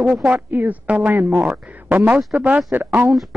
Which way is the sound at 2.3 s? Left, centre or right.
Right.